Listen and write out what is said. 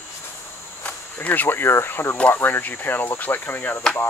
Here's what your 100 watt Renogy panel looks like coming out of the box.